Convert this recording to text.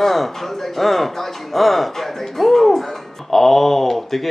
오, 되게.